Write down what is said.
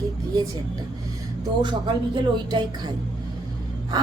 দিয়েছে একটা, তো সকাল বিকেল ওইটাই খাই।